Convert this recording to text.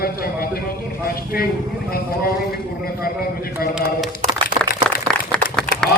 माध्यमातून हा स्टे उठून हा सभागृह मी पूर्ण करणार म्हणजे करणारच.